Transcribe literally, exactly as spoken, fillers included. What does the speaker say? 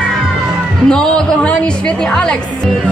No, kochani, świetnie, Alex.